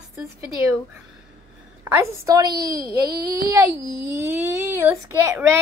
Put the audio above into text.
This video. It's a story. Let's get ready.